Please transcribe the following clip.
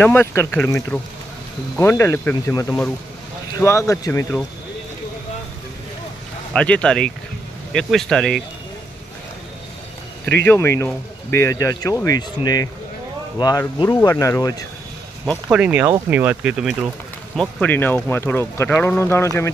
નમસ્કાર ખેડૂત મિત્રો, ગોંડલ એપીએમસીમાં તમારું સ્વાગત છે. મિત્રો, આજે તારીખ 21 તારીખ ત્રીજો મહિનો 2024ને વાર ગુરુવારના રોજ મગફળીની આવકની વાત કરીએ તો મિત્રો, મગફળીની આવકમાં થોડો ઘટાડો નોંધાણો છે.